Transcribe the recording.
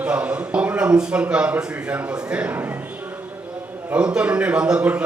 ఉన్నారు. Ramagundam municipal corporation విషయానికి వస్తే ప్రభుత్వం నుండి 100 కోట్ల.